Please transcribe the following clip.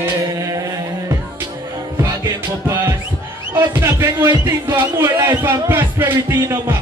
Forget my past. Up top, you know thing got more life and prosperity, no man.